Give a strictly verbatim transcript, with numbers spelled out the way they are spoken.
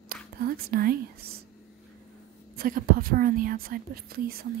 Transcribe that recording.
That looks nice. It's like a puffer on the outside, but fleece on the